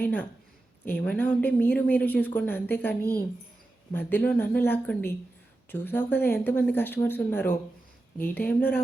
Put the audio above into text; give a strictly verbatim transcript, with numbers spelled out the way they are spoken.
అయినా ఏమైనా ఉంటే మీరు మీరు చూసుకోండి, అంతేకాని మధ్యలో నన్ను లాక్కండి. చూసావు కదా ఎంతమంది కస్టమర్స్ ఉన్నారో, ఈ టైంలో.